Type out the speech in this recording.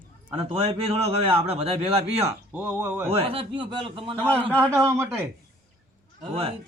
અને તોય પી થોડોક, હવે આપણે બધા ભેગા પીયા. ઓય ઓય ઓય. ઓય. પાછા પીવું પેલો તમને. તમારે ડાહ ડાહવા માટે. ઓય.